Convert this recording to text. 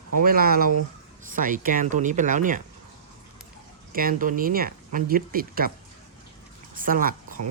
เพราะเวลาเราใส่แกนตัวนี้ไปแล้วเนี่ย แกนตัวนี้เนี่ยมันยึดติดกับ สลักของ